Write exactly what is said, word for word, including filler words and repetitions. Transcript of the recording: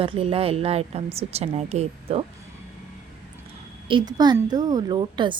ಬರಲಿಲ್ಲ, ಎಲ್ಲ ಐಟಮ್ಸು ಚೆನ್ನಾಗೇ ಇತ್ತು. ಇದು ಬಂದು ಲೋಟಸ್.